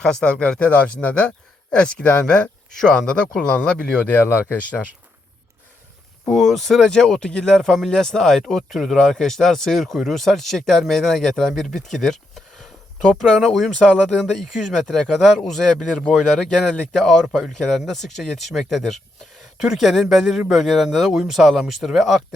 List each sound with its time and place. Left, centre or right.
0.0 s speech: centre
6.2 s speech: centre
13.9 s speech: centre
19.6 s speech: centre